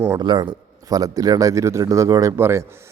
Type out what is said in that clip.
മോഡലാണ്. ഫലത്തിൽ 2022 എന്നൊക്കെ വേണമെങ്കിൽ പറയാം.